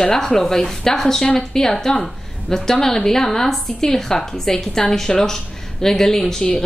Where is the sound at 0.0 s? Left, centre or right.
Centre.